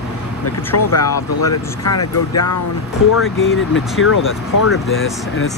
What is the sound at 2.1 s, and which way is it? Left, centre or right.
Speech, left.